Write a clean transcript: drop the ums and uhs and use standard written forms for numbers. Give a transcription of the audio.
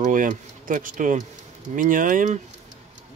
Так что меняем.